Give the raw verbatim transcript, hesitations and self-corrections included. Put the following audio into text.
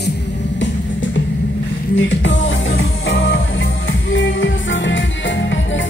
Никто другой мне не заменит.